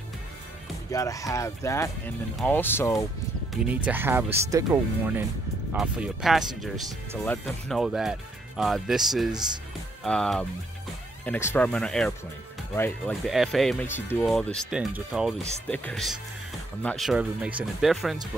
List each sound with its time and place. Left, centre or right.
0.9 s speech: centre
3.6 s speech: centre